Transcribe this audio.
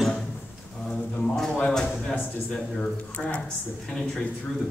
The model I like the best is that there are cracks that penetrate through the